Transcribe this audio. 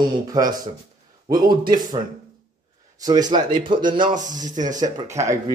Normal person. We're all different. So it's like they put the narcissist in a separate category.